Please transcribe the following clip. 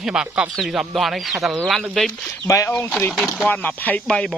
បាទកប់សេរីសំដនេះហៅថាឡានដឹកដីបែអូងសេរី2023។